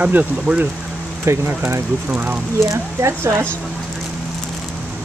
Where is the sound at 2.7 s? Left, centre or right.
Right.